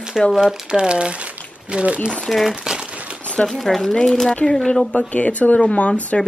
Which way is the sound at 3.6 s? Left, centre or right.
Centre.